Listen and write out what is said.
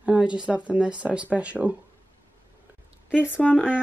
And I just love them, they're so special. This one I